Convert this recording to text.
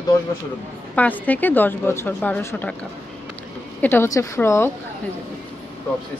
10 বছর অবধি। 5 থেকে 10 বছর, 1200 টাকা। এটা হচ্ছে ফ্রক। টপ।